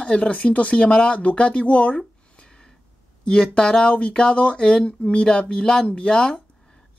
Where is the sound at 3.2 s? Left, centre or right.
Left.